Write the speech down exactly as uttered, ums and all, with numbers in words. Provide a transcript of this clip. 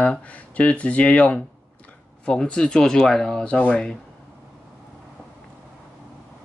就是直接用缝制做出来的哦，稍微。